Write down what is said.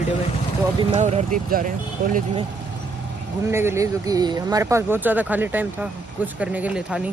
Video में। तो अभी मैं और हरदीप जा रहे हैं कॉलेज में घूमने के लिए, क्योंकि हमारे पास बहुत ज़्यादा खाली टाइम था, कुछ करने के लिए था नहीं।